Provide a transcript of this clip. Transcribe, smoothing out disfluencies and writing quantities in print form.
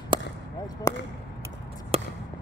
Nice, buddy.